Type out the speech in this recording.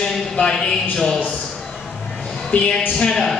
By angels, the antenna.